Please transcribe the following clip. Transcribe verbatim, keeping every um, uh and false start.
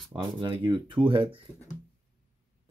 I'm gonna give you two heads.